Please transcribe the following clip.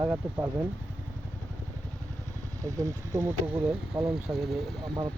লাগাতে পারবেন। একদম ছোটো মোটো করে পালং শাকের আমার।